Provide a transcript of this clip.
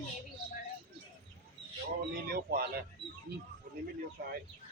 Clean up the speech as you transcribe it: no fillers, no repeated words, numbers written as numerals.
แต่ว่าวันนี้เลี้ยวขวานะ วันนี้ไม่เลี้ยวซ้าย